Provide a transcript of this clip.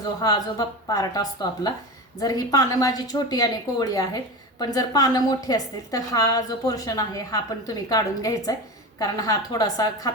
हा जो पार्ट असतो आपला, जर ही पानं माझी छोटी आणि कोवळी आहेत, पण जर पानं मोठी असतील तर हा जो पोर्शन आहे हा पण तुम्ही काढून घ्यायचा आहे, कारण हा थोडासा.